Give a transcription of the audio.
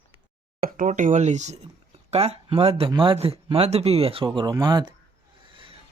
ટોટી ઓલી કા મધ મધ મધ પીવે છોકરો મધ.